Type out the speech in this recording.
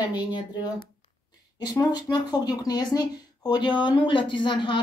Véleményedről. És most meg fogjuk nézni, hogy a 0-13.